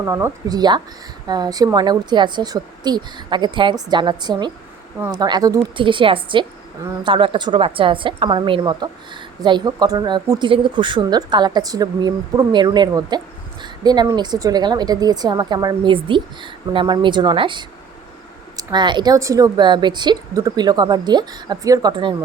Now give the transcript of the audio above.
ননদ রিয়া, সে ময়নাগুড়ি থেকে আসছে, সত্যি তাকে thanks জানাচ্ছি আমি, কারণ এত দূর থেকে সে আসছে। তারও একটা ছোটো বাচ্চা আছে আমার মেয়ের মতো। যাই হোক, কটন কুর্তিটা কিন্তু খুব সুন্দর, কালারটা ছিল পুরো মেরুনের মধ্যে। দেন আমি নেক্সটে চলে গেলাম, এটা দিয়েছে আমাকে আমার মেজদি, মানে আমার মেজো ননাস। এটাও ছিল বেডশিট, দুটো পিলো কভার দিয়ে, পিওর কটনের মধ্যে।